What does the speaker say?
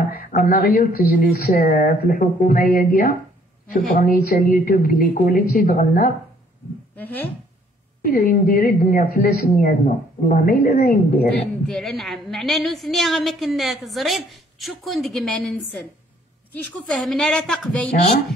Ɣennaɣ yiwet tezlit ɣef lḥukuma-agi. Suffɣen-iyi-tt ar YouTube deg likul i tt-id-ɣennaɣ. D ayen diri d-nniɣ fell-asen yernu. Wellah ma yella d ayen diri. D ayen diri, nɛam. Meɛna nutni, am akken teẓriḍ, ttcukkun deg iman-nsen. Ticki ur fehmen ara taqbaylit,